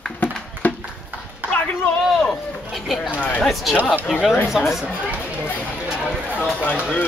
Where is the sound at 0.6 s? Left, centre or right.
Left.